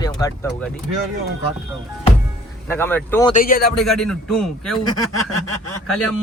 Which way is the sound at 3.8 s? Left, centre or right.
Centre.